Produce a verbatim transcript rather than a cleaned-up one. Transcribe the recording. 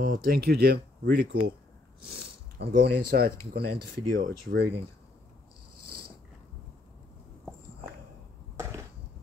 Oh, thank you, Jim. Really cool. I'm going inside. I'm gonna end the video. It's raining.